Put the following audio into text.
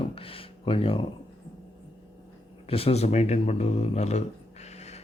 கொஞ்சம் டிஸ்டன்ஸை மெயின்டைன் பண்ணுறது நல்லது.